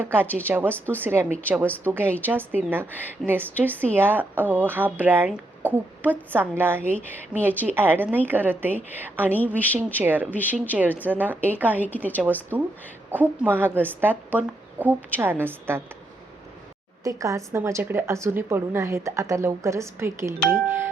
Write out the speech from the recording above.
काचेच्या वस्तू, सिरॅमिकच्या वस्तू घ्यायच्या असतील ना, नेस्टेसिया हा ब्रँड खूपच चांगला आहे. मी याची ॲड नाही करत आहे. आणि विशिंग चेअरचं ना एक आहे की त्याच्या वस्तू खूप महाग असतात, पण खूप छान असतात. ते काच ना माझ्याकडे अजूनही पडून आहेत, आता लवकरच फेकेल मी.